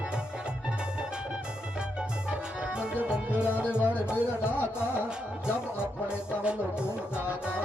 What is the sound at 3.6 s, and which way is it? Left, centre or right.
Music, left.